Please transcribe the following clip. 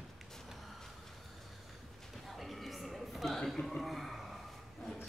Now we can do something fun.